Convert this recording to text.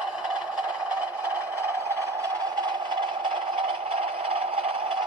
(no speech)